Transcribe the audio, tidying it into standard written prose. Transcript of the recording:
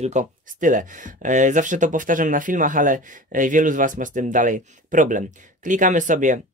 Tylko style. Zawsze to powtarzam na filmach, ale wielu z Was ma z tym dalej problem. Klikamy sobie.